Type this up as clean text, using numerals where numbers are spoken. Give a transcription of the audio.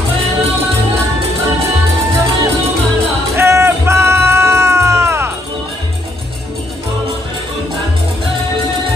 ¡Epa!